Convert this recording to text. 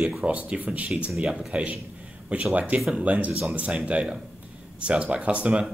Across different sheets in the application, which are like different lenses on the same data. Sales by customer,